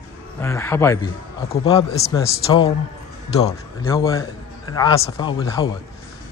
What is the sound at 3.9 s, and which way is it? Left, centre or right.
A man's voice, centre.